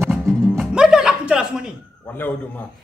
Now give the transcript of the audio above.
Marijan la kuncɛla sumani. Walayi o don ma.